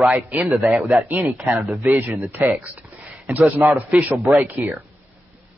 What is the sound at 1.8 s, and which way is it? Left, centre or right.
Speech, right.